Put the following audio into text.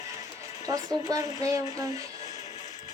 То супер дивно.